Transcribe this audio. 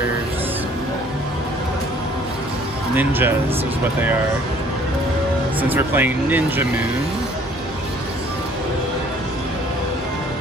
Ninjas is what they are. Since we're playing Ninja Moon.